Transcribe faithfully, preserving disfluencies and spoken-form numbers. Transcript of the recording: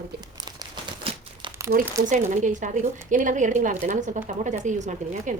ಅದಕ್ಕೆ. ನೋಡಿ, ಹುಣಸೆಹಣ್ಣು ನನಗೆ ಇಷ್ಟ ಆದರೆ ಇದು ಏನಿಲ್ಲ ಅಂದರೆ ಎರಡು ತಿಂಗಳಾಗುತ್ತೆ. ನಾನು ಸ್ವಲ್ಪ ಟೊಮೊಟೊ ಜಾಸ್ತಿ ಯೂಸ್ ಮಾಡ್ತೀನಿ, ಯಾಕೆಂದರೆ.